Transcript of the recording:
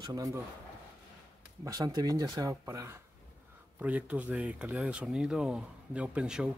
Sonando bastante bien, ya sea para proyectos de calidad de sonido o de open show.